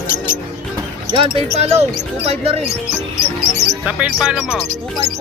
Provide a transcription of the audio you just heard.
Yan, paid follow. 2.5 na rin. Sa pale palo mo? 2.5.